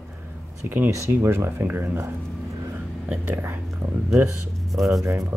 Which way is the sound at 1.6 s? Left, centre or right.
Right.